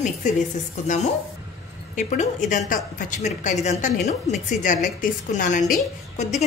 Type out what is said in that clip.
Mixie వేసేసుకుందాము. ఇప్పుడు ఇదంతా పచ్చిమిరపకాయలు ఇదంతా నేను మిక్సీ జార్లోకి తీసుకున్నానండి. కొద్దిగా.